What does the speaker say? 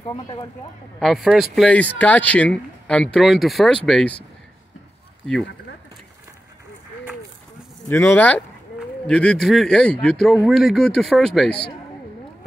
And first place catching and throwing to first base, you. You know that? You did really, hey, you throw really good to first base.